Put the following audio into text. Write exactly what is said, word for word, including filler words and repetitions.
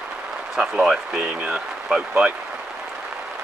Tough life being a boat bike.